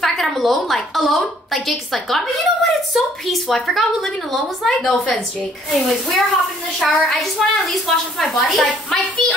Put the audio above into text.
Fact that I'm alone, like Jake is like gone. But you know what? It's so peaceful. I forgot what living alone was like. No offense, Jake. Anyways, we are hopping in the shower. I just want to at least wash off my body. Like, my feet